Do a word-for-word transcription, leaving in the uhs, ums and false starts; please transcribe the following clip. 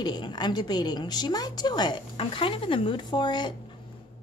I'm debating. She might do it. I'm kind of in the mood for it.